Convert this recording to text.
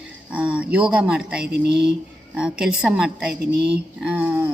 ಯೋಗ ಮಾಡ್ತಾಯಿದ್ದೀನಿ, ಕೆಲಸ ಮಾಡ್ತಾಯಿದ್ದೀನಿ.